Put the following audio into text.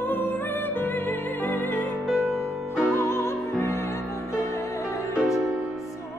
How privileged.